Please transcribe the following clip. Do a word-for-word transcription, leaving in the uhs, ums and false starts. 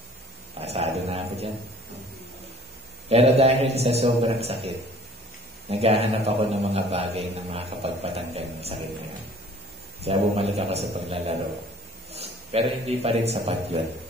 Pasado na ako dyan. Pero dahil sa sobrang sakit, naghahanap ako ng mga bagay na makakapagpatanggal ng sakit na yun. Kaya bumalik ako sa paglalaro. Pero hindi pa rin sapat yun.